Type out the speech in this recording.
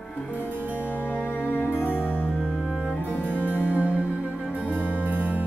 (no speech)